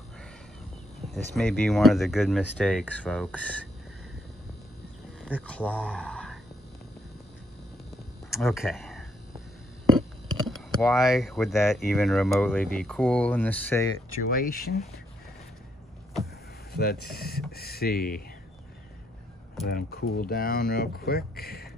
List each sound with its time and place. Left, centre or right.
1.1 s speech: centre
5.2 s speech: centre
5.9 s a sound: centre
8.3 s speech: centre
9.9 s a sound: centre
11.9 s speech: centre
14.3 s speech: left
16.7 s speech: left
19.7 s speech: left